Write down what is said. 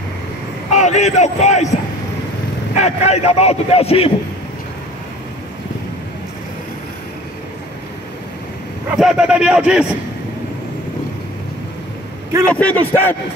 Horrível coisa é cair na mão do Deus vivo. O profeta Daniel disse que no fim dos tempos